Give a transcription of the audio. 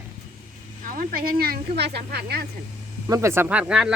เอามันไปเฮ็ดงานคือว่าสัมผัสงานฉัน มันไปสัมภาษณ์งาน